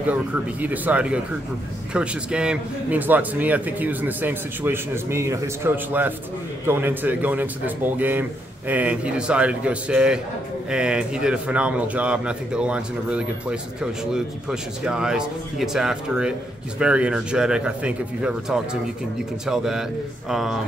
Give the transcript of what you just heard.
Go recruit, but he decided to go coach this game. It means a lot to me. I think he was in the same situation as me. You know, his coach left going into this bowl game, and he decided to go stay, and he did a phenomenal job. And I think the O-line's in a really good place with Coach Luke. He pushes guys. He gets after it. He's very energetic. I think if you've ever talked to him, you can tell that.